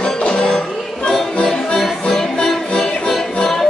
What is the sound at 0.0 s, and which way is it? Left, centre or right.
Music, left.